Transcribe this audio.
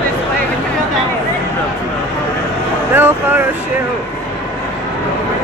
Little photo shoot.